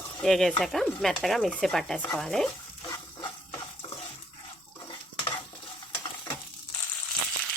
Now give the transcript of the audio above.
వేగేసాక మెత్తగా మిక్సీ పట్టేసుకోవాలి.